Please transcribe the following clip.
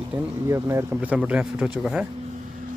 ये अपना air compressor motor यहाँ फिट हो चुका है।